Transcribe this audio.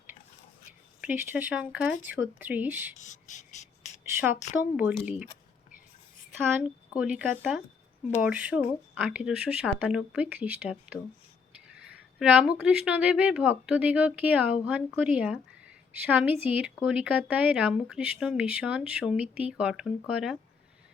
পৃষ্ঠা সংখ্যা 36। সপ্তম বল্লী। স্থান কলিকাতা, বর্ষ 1897 খ্রিস্টাব্দ। রামকৃষ্ণদেবের ভক্তদিগকে আহ্বান করিয়া স্বামীজীর কলিকাতায় রামকৃষ্ণ মিশন সমিতি গঠন করা।